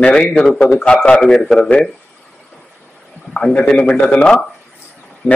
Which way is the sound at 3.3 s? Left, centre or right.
Left.